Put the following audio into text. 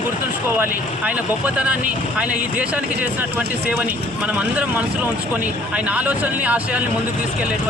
గుర్తుంచుకోవాలి. ఆయన గొప్పతనాన్ని, ఆయన ఈ దేశానికి చేసినటువంటి సేవని మనం అందరం మనసులో ఉంచుకొని ఆయన ఆలోచనల్ని, ఆశయాల్ని ముందుకు తీసుకెళ్లేటువంటి.